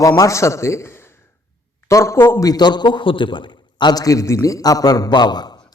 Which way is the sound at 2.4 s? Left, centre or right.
Left.